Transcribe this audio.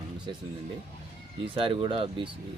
చేసిందండి. ఈసారి కూడా బీసీ.